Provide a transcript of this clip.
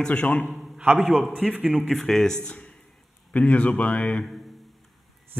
Zu schauen, habe ich überhaupt tief genug gefräst? Bin hier so bei